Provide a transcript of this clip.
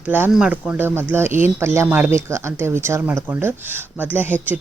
Plan ಮಾಡ್ಕೊಂಡು ಮೊದ್ಲು ಏನು ಪಲ್ಯ ಮಾಡ್ಬೇಕು ಅಂತ ವಿಚಾರ ಮಾಡ್ಕೊಂಡು ಮೊದ್ಲು.